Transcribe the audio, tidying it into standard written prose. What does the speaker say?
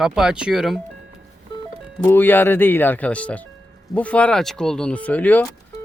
Kapı açıyorum. Bu uyarı değil arkadaşlar. Bu far açık olduğunu söylüyor.